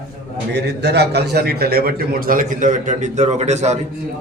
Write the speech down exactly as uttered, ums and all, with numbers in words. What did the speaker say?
మీరిద్దరు ఆ కలశాన్ని ఇట్లా లేబట్టి మూడు సార్లు కింద పెట్టండి, ఇద్దరు ఒకటేసారి.